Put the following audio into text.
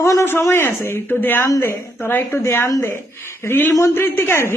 এখনো সময় আছে, একটু ধ্যান দে, তোরা একটু ধ্যান দে। রিল মন্ত্রীর থেকে।